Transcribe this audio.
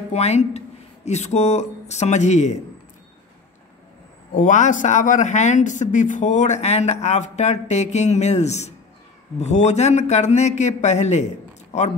Point, इसको समझिए। Wash our hands before and after taking meals, भोजन करने के पहले और।